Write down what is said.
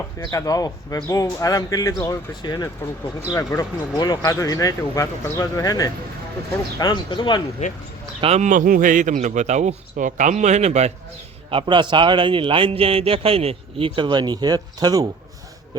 એકાદો આવો ભાઈ, બહુ આરામ કરી લીધો. હવે પછી એને થોડુંક શું કહેવાય, બરફનો ગોલો ખાધો, એના ઊભા તો કરવા જો હે ને, તો થોડુંક કામ કરવાનું છે. કામમાં શું છે એ તમને બતાવું. તો કામમાં હે ને ભાઈ, આપણા સાહડાની લાઈન જ્યાં દેખાય ને એ કરવાની છે થરું. તો.